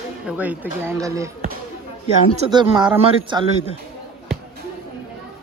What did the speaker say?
हे बघा, इथं गँग आले. यांचं तर मारामारीच चालू आहे इथं.